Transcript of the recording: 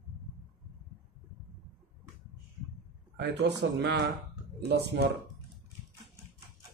هيتوصل مع الأسمر.